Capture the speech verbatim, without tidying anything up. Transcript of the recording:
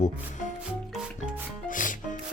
뭐.